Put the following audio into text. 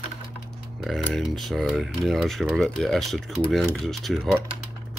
And so now I'm just going to let the acid cool down because it's too hot.